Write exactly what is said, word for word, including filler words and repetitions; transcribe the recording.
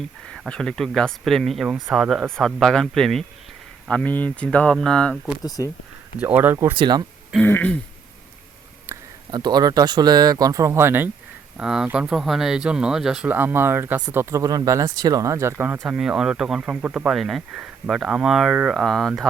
আসলে একটু গাছপ্রেমী এবং ছাদ ছাদ বাগান প্রেমী। আমি চিন্তাভাবনা করতেছি যে অর্ডার করছিলাম, তো অর্ডারটা আসলে কনফার্ম হয় নাই। কনফার্ম হয় না এই জন্য যে আসলে আমার কাছে ততটা পরিমাণ ব্যালেন্স ছিল না, যার কারণে হচ্ছে আমি অর্ডারটা কনফার্ম করতে পারি নাই। বাট আমার।